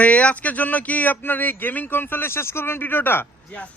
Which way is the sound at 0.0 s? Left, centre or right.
Centre.